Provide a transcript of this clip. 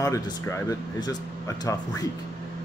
How to describe it. It's just a tough week.